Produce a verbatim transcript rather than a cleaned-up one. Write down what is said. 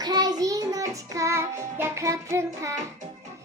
Україночка, як краплинка.